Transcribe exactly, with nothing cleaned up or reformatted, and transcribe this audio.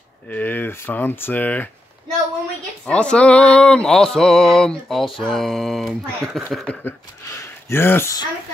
Hey, fancy. No, when we get to Awesome, awesome, awesome. Yes.